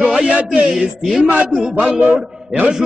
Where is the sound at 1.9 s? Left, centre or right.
Right.